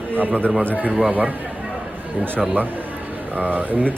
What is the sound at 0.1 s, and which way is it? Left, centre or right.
Speech, right.